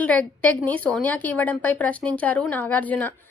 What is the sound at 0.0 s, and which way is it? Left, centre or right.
A woman's voice, centre.